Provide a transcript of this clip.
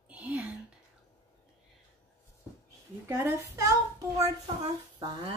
And we've got a felt board for our